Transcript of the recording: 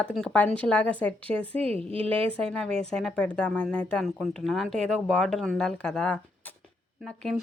ఇంకా పంచలాగా సెట్ చేసి ఈ లేస్ అయినా వేస్ అయినా పెడదామని అయితే అనుకుంటున్నాను. అంటే ఏదో ఒక బార్డర్ ఉండాలి కదా నాకు.